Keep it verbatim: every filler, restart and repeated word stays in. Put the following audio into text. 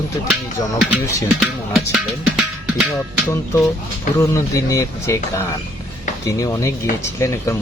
তিনি জনপ্রিয় শিল্পী মোনা ছিলেন। তিনি অত্যন্ত পুরনো দিনের যে গান তিনি অনেক গেয়েছিলেন। একজন।